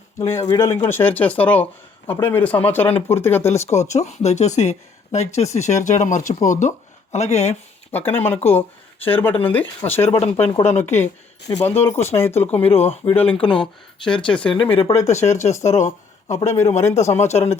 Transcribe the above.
Video లింకును share చేస్తారో అప్పుడే మీరు సమాచారాన్ని పూర్తిగా తెలుసుకోవచ్చు. దయచేసి లైక్ చేసి షేర్ చేయడం మర్చిపోవద్దు. అలాగే పక్కనే మనకు షేర్ బటన్ ఉంది. ఆ షేర్ బటన్ పైన కూడా నొక్కి మీ బంధువులకు, స్నేహితులకు మీరు వీడియో లింకును షేర్ చేసేయండి. మీరు ఎప్పుడైతే షేర్ చేస్తారో అప్పుడే మీరు మరింత సమాచారాన్ని.